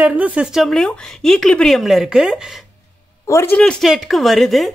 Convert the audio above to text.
இருந்து சிஸ்டம்லேயும் ஈக்லிபிரியமில் இருக்குது, ஒரிஜினல் ஸ்டேட்க்கு வருது.